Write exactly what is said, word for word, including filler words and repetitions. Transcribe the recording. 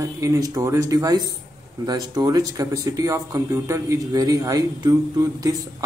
In storage device, the storage capacity of computer is very high. Due to this,